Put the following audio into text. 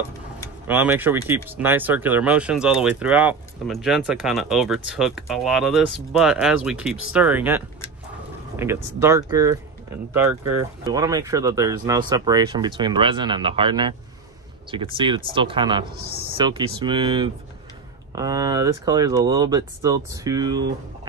We want to make sure we keep nice circular motions all the way throughout. The magenta kind of overtook a lot of this, but as we keep stirring it, it gets darker and darker. We want to make sure that there's no separation between the resin and the hardener. So you can see it's still kind of silky smooth. This color is a little bit still too